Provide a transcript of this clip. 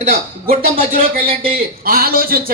గుడ్డ మధ్యలోకి వెళ్ళండి, ఆలోచించండి.